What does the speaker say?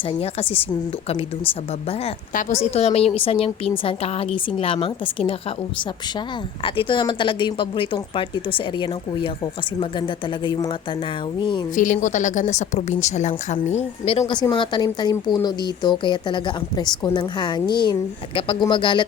Niya kasi sinundo kami dun sa baba. Tapos ito naman yung isa niyang pinsan, kakagising lamang, tas kinakausap siya. At ito naman talaga yung paboritong part dito sa area ng kuya ko kasi maganda talaga yung mga tanawin. Feeling ko talaga nasa probinsya lang kami. Meron kasi mga tanim-tanim puno dito kaya talaga ang presko ng hangin. At kapag gumagala